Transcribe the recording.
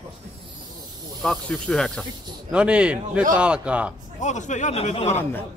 219. No niin, nyt alkaa. Ootas, Janne vie numero. Janne.